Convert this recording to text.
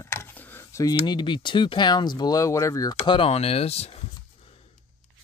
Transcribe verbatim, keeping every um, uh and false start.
So you need to be two pounds below whatever your cut on is.